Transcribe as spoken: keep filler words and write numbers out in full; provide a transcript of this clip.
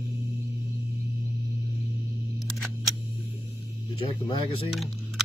Eject the magazine.